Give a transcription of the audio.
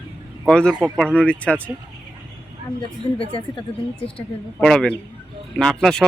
কতদূর পড়ানোর ইচ্ছা আছে? আমি যতদিন বেঁচে আছি ততদিন চেষ্টা করবো। পড়াবেন না আপনার?